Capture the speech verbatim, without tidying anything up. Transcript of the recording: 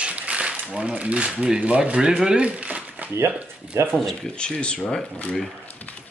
Why not use brie? You like brie, Rudy? Yep, definitely. It's good cheese, right? Brie.